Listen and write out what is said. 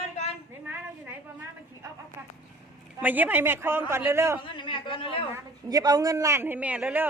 ก่อน ไหนม้าเราอยู่ไหนปอม้ามาขี่เอาไป มาหยิบให้แม่คองก่อนเร็ว เอาเงินให้แม่ก่อนเร็ว ๆหยิบเอาเงินล้านให้แม่เร็วๆ